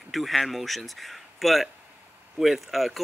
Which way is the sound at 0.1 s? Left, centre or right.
Centre.